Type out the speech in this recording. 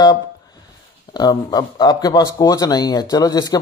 आपके पास कोच नहीं है, चलो जिसके।